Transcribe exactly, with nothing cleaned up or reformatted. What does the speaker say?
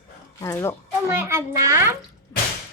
เอาลูก ทำไมอาบน้ำ